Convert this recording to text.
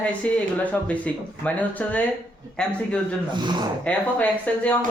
দেখাইছি এগুলো সব বেসিক, মানে হচ্ছে যে এমসিকিউর জন্য। F of x এর যে অঙ্ক।